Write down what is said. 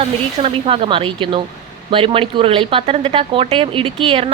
നിരീക്ഷണ വിഭാഗം അറിയിക്കുന്നു. വരും മണിക്കൂറുകളിൽ പത്തനംതിട്ട, കോട്ടയം, ഇടുക്കി,